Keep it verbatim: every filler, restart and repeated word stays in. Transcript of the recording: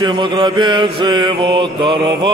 Во гробех живот даровал.